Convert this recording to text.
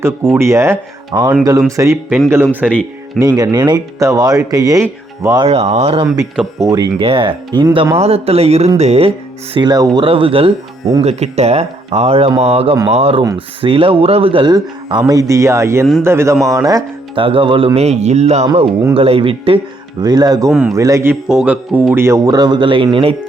இருக்கக்கூடிய ஆண்களும் சரி பெண்களும் சரி, நீங்க நினைத்த வாழ்க்கையை வாழ ஆரம்பிக்க போறீங்க. இந்த மாதத்துல இருந்து சில உறவுகள் உங்ககிட்ட ஆழமாக மாறும். சில உறவுகள் அமைதியா எந்த விதமான தகவலுமே இல்லாம உங்களை விட்டு விலகும். விலகி போகக்கூடிய உறவுகளை நினைத்து